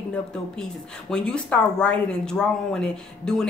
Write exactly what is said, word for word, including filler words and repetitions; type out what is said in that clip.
Up those pieces. When you start writing and drawing and doing